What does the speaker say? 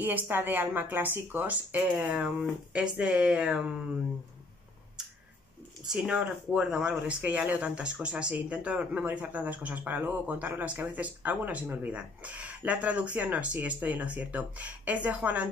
Y esta de Alma Clásicos es de, si no recuerdo mal, porque es que ya leo tantas cosas e intento memorizar tantas cosas para luego contaroslas que a veces algunas se me olvidan. La traducción, no, sí, estoy en lo cierto. Es de Juan.